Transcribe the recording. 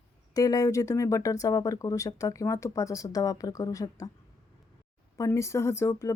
तेलाऐवजी तुम्ही बटरचा वापर करू शकता किंवा तुपाचासुद्धा वापर करू शकता, पण मी सहज उपलब्ध.